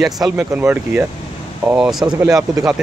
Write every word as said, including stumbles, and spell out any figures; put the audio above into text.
Axle में convert किया है। और सबसे पहले आपको दिखाते हैं।